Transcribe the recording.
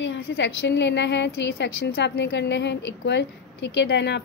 यहाँ से सेक्शन लेना है, 3 सेक्शंस आपने करने हैं इक्वल, ठीक है। Then आप।